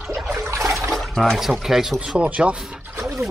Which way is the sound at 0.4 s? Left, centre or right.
Right.